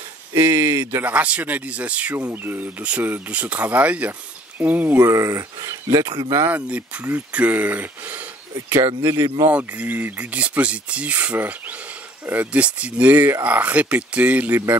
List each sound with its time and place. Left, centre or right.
0.3 s speech: right
1.0 s speech: centre
5.0 s speech: right
6.5 s speech: centre
8.8 s speech: right
9.5 s speech: right